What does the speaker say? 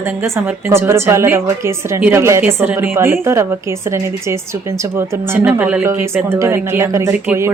విధంగా సమర్పించవచ్చు. కొబ్బరి పాల రవ్వ కేసరి. ఈ రవ్వ కేసరి కొబ్బరి పాలతో రవ్వ కేసరి అనేది చేసి చూపించబోతున్నాను. చిన్న పిల్లలకి, పెద్దవారికి అందరికీ.